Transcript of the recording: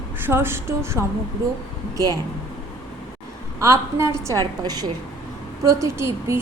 ষষ্ঠ সমগ্র জ্ঞান। আপনার চারপাশের প্রতিটি।